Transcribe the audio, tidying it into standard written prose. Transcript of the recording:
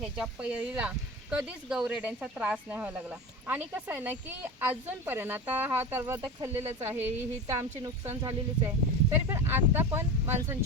ह्याच्या पहिला कधीच गौरेड्यांचा त्रास नाही व्हायला लागला. आणि कसं आहे ना की अजूनपर्यंत आता हा तरवा तर खल्लेलाच आहे, ही तर आमची नुकसान झालेलीच आहे, तरी पण आता पण माणसांची.